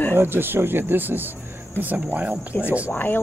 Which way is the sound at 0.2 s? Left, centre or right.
Right.